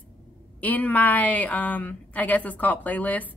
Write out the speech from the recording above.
In my, I guess it's called playlist.